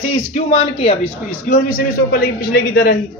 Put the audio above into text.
इसे स्क्यू मान के अब इसको स्क्यू हर्मिशन में शो कर लेंगे पिछले की तरह ही।